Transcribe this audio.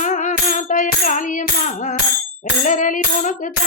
தாய காளியம்மா, வெள்ளரளி உனக்கு.